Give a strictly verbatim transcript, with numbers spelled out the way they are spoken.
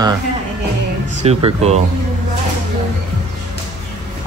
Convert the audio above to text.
Super cool.